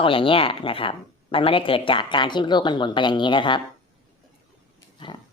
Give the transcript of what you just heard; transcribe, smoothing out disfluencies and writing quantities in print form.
อย่างเงี้ยนะครับ มันไม่ได้เกิดจากการที่ลูกมันหมุนไปอย่างนี้นะครับ